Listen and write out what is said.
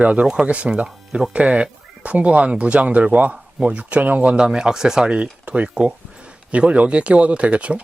하도록 하겠습니다. 이렇게 풍부한 무장들과 뭐 육전용 건담의 액세서리도 있고, 이걸 여기에 끼워도 되겠죠?